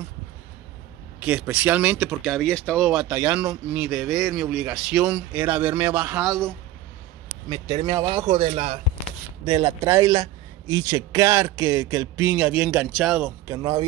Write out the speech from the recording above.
Que especialmente porque había estado batallando, mi deber, mi obligación era haberme bajado, meterme abajo de la traila y checar que el pin había enganchado, que no había.